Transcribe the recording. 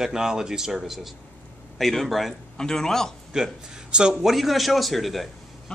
Technology Services. How you doing, Brian? I'm doing well. Good. So what are you going to show us here today?